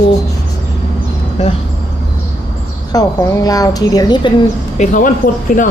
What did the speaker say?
นะ เข้าของลาวทีเดียวนี่เป็นของวันพุธพี่น้อง